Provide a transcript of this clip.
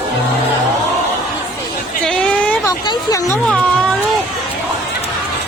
เจ๊บอกใกล้เคียงก็พอลูก